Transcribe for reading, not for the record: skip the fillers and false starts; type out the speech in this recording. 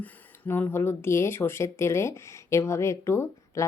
নুন হলুদ দিয়ে সর্ষের তেলে এভাবে একটু।